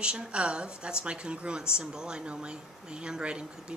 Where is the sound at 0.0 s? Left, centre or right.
Centre.